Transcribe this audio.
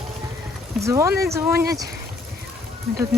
Дзвони дзвонять. Ми тут.